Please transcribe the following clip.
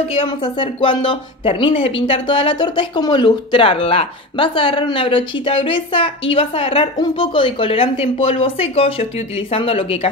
Lo que vamos a hacer cuando termines de pintar toda la torta es como lustrarla. Vas a agarrar una brochita gruesa y vas a agarrar un poco de colorante en polvo seco. Yo estoy utilizando lo que